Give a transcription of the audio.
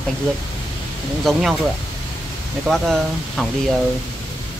Cánh dưới cũng giống nhau thôi ạ. Nếu các bác hỏng thì.